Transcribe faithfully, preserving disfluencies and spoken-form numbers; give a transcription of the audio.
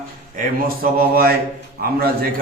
এই মোস্তফা ভাই আমরা যেখানে।